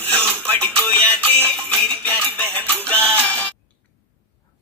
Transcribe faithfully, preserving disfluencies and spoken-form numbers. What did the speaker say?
పడిపోయానే Mary ప్యారి Mehbooba.